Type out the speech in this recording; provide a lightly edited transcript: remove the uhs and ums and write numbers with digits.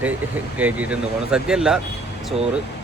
കയറ്റിയിട്ടുണ്ട്. ഓണസദ്യ അല്ല, ചോറ്.